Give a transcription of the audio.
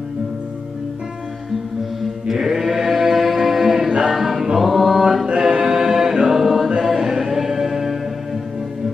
Y el amor te lo dé.